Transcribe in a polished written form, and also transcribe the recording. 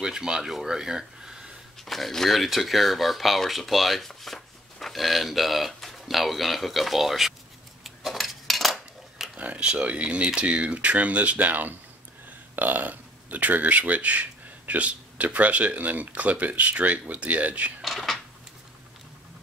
Switch module right here. All right, we already took care of our power supply, and now we're going to hook up all our. All right, so you need to trim this down, the trigger switch. Just depress it and then clip it straight with the edge.